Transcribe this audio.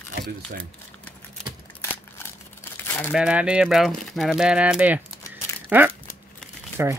I'll do the same. Not a bad idea, bro. Not a bad idea. Oh, sorry.